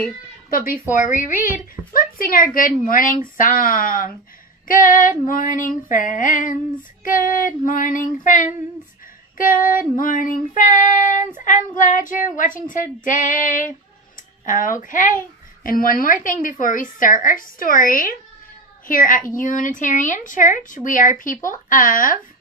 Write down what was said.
But before we read, let's sing our good morning song. Good morning, friends. Good morning, friends. Good morning, friends. I'm glad you're watching today. Okay, and one more thing before we start our story. Here at Unitarian Church, we are people of